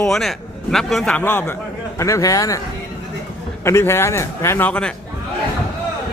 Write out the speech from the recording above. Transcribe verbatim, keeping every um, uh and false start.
เนี่ย นับเกินสามรอบเนี่ยอันนี้แพ้เนี่ย อันนี้แพ้เนี่ย แพ้น็อกกันเนี่ย